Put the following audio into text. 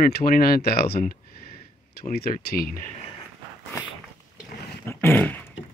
229,000, 2013.